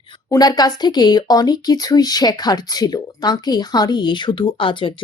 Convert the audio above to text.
উনার কাছ থেকে অনেক কিছুই শেখার ছিল। তাকে হারিয়ে শুধু আজ।